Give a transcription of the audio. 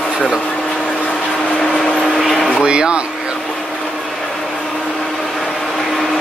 चलो Guiyang airport.